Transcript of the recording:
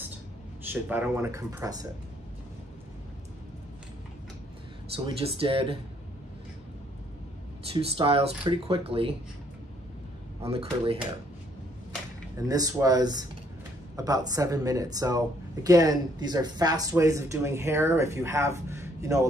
Shape, I don't want to compress it. So we just did two styles pretty quickly on the curly hair. And this was about 7 minutes. So again, these are fast ways of doing hair. If you have, you know,